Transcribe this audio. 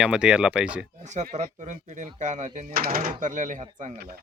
यामध्ये यायला पाहिजे? त्या क्षेत्रात तरुण पिढीला का नाही, त्यांनी नाही उतरलेला ह्यात चांगला आहे.